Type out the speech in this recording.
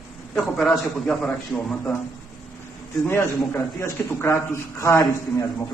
Έχω περάσει από διάφορα αξιώματα της Νέας Δημοκρατίας και του κράτους χάρη στη Νέα Δημοκρατία.